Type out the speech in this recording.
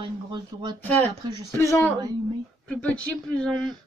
Une grosse droite, parce Enfin, qu'après je sais que je peux m'allumer. Plus petit, plus en.